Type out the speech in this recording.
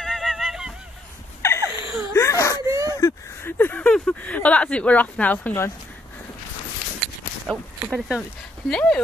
Oh, that's it, we're off now. Hang on. Oh, we better film it. Hello!